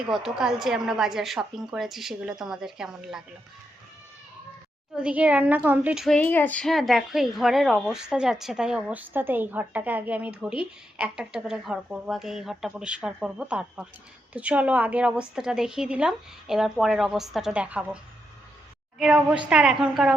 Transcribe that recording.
গতকাল যে আমরা বাজার শপিং করেছি সেগুলো তোমাদের কেমন লাগলো? ওদিকে রান্না কমপ্লিট হয়েই গেছে। আর দেখো এই ঘরের অবস্থা যাচ্ছে, তাই অবস্থাতে এই ঘরটাকে আগে আমি ধরি, একটা একটা করে ঘর করবো, আগে এই ঘরটা পরিষ্কার করব তারপর। তো চলো আগের অবস্থাটা দেখিয়ে দিলাম, এবার পরের অবস্থাটা দেখাবো। আগের অবস্থা আর এখনকার।